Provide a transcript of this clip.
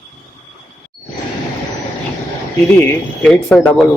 ఇది 8511.